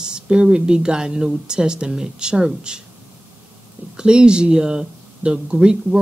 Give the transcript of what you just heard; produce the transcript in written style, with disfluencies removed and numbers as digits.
Spirit-begotten New Testament church. Ekklesia, the Greek